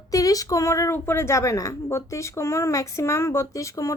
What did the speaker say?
30 কোমরের উপরে যাবে না, 32 কোমর ম্যাক্সিমাম 32 কোমর।